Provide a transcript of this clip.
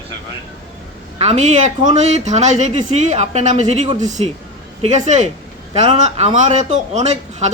আমি এখনই থানায় যাইতেছি, আপনার নামে জিডি করতেছি, ঠিক আছে? কারণ আমার এত অনেক হাজার।